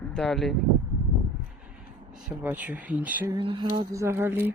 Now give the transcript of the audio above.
Далі все бачу інший виноград взагалі.